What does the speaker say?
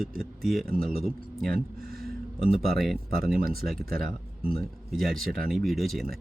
എത്തിയ എന്നുള്ളതും ഞാൻ ഒന്ന് പറഞ്ഞ് മനസ്സിലാക്കി തരാം എന്ന് വിചാരിച്ചിട്ടാണ് ഈ വീഡിയോ ചെയ്യുന്നത്.